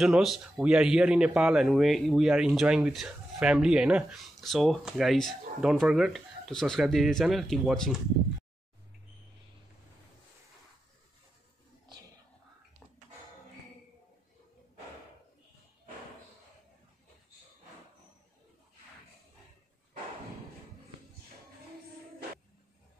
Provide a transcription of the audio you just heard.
होस्, we are here in Nepal and we are enjoying with family, होइन। So guys, don't forget to subscribe the channel, keep watching.